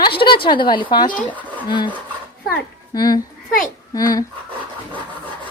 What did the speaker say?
ఫాస్ట్గా చదవాలి, ఫాస్ట్గా. 4, 5.